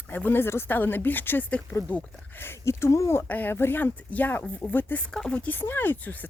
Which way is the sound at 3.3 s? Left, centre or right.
Left.